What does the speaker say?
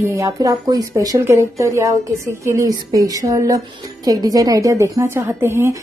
या फिर आप कोई स्पेशल कैरेक्टर या किसी के लिए special cake design idea देखना चाहते हैं।